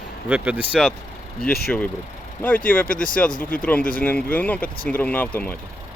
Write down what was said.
V50, є що вибрати. Навіть і V50 з 2-літровим дизельним двигуном, 5-циліндровим на автоматі.